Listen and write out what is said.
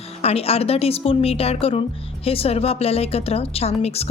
आणि अर्धा टीस्पून मीठ ॲड करून हे सर्व आपल्याला एकत्र छान मिक्स.